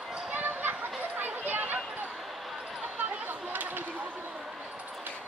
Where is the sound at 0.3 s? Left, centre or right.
Right.